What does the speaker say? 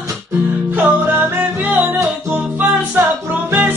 Ahora me viene con falsa promesa.